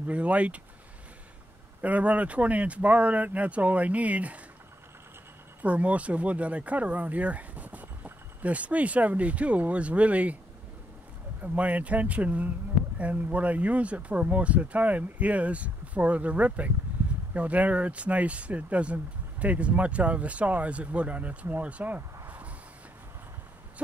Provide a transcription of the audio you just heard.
Light. And I run a 20-inch bar on it, and that's all I need for most of the wood that I cut around here. This 372 was really my intention, and what I use it for most of the time is for the ripping. You know, there it's nice, it doesn't take as much out of the saw as it would on a smaller saw.